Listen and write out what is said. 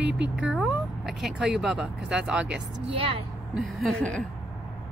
Baby girl? I can't call you Bubba because that's August. Yeah.